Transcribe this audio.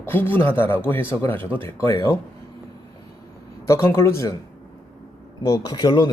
구분하다라고 해석을 하셔도 될 거예요. The conclusion, 뭐 그 결론은.